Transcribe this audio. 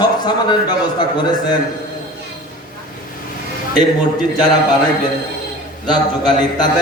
সব সামানের ব্যবস্থা করেছেন। এই মসজিদ যারা বানাইবেন রাজ্যকালী, তাদের।